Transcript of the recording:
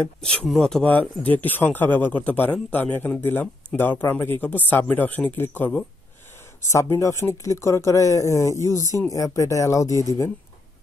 শূন্য অথবা যে একটি সংখ্যা ব্যবহার করতে পারেন। তো আমি এখানে দিলাম। দেওয়ার পর আমরা কী করবো, সাবমিট অপশনে ক্লিক করব। সাবমিট অপশনে ক্লিক করার পরে ইউজিং অ্যাপ এটা অ্যালাউ দিয়ে দিবেন।